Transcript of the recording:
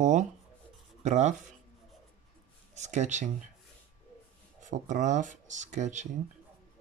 For graph sketching. For graph sketching.